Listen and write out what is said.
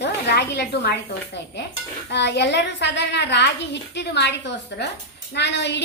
ರಾಗಿ ಲಡ್ಡು ಮಾಡಿ ತೋರಿಸ್ತಾ ಇದ್ದೆ. ಎಲ್ಲರೂ ಸಾಧಾರಣ ರಾಗಿ ಹಿಟ್ಟಿದು ಮಾಡಿ ತೋರಿಸಿದ್ರು. ನಾನು ಇಡೀ.